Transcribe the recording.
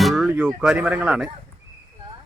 Full യൂക്കാലി മരങ്ങളാണ്.